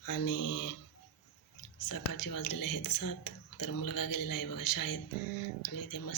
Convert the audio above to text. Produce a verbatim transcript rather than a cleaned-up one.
आणि सकाळचे वाजलेले आहेत सात. तर मुलगा गेलेला आहे बघा शाळेत आणि ते मस्त.